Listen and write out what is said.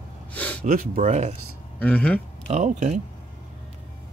It looks brass. Mm-hmm. Oh, okay.